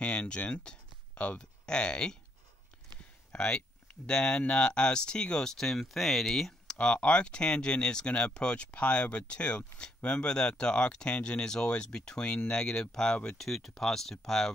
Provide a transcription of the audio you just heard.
Tangent of A, all right, then as t goes to infinity, arctangent is going to approach pi over 2. Remember that the arctangent is always between negative pi over 2 to positive pi over